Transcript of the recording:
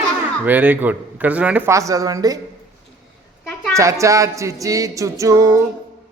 Very good. ఇక్కడ చూడండి, fast చదవండి. చచా చిచి చుచు.